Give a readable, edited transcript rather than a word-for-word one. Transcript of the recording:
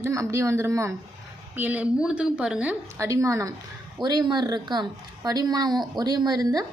அப்படியே வந்துடுமா? இப்போ மூணுத்துக்கும் பாருங்கள், அடிமானம் ஒரே மாதிரி இருக்கா? அடிமானம் ஒரே மாதிரி இருந்தால்.